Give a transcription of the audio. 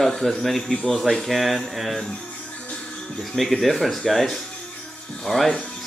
Out to as many people as I can and just make a difference, guys. All right.